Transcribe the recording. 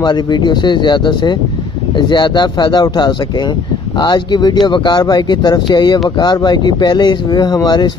हमारी वीडियो से ज़्यादा से ज़्यादा फ़ायदा उठा सकें। आज की वीडियो वकार भाई की तरफ से आई है। वकार भाई की पहले हमारे इस।